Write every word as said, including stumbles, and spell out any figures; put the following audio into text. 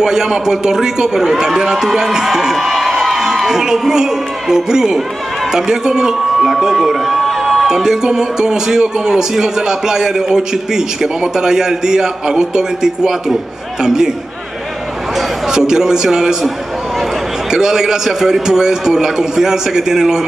Guayama, Puerto Rico, pero también natural. Como los brujos. Los brujos. También como los, La cócora. También como, conocido como los hijos de la playa de Orchard Beach, que vamos a estar allá el día agosto veinticuatro también. So, quiero mencionar eso. Quiero darle gracias a Freddy Perez por la confianza que tienen los